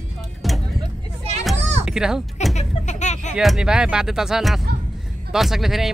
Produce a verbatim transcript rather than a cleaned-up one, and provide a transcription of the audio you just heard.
देखिरह के गर्ने भाइ, बाध्यता छ नाच दर्शकले फेरि।